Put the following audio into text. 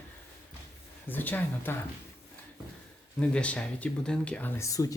Звичайно, так. Не дешеві ті будинки, але суть.